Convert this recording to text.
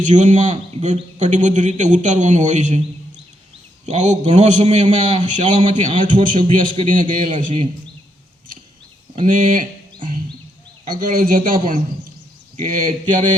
જીવનમાં કટિબદ્ધ રીતે ઉતારવાનો હોય છે. તો આવો ઘણો સમય અમે આ શાળામાંથી 8 વર્ષ અભ્યાસ કરીને ગયેલા છીએ અને આગળ જતાં પણ કે અત્યારે.